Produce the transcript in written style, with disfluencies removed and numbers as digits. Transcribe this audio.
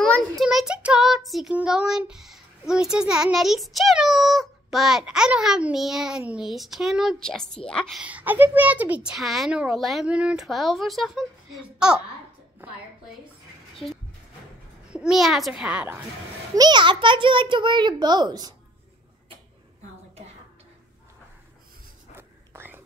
Want to see my TikToks, you can go on Louisa's and Nettie's channel. But I don't have Mia and me's channel just yet. I think we have to be 10 or 11 or 12 or something. Here's that fireplace. Mia has her hat on. Mia, I thought you liked to wear your bows. Not like a hat.